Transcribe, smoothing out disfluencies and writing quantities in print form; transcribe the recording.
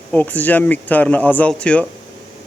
Oksijen miktarını azaltıyor.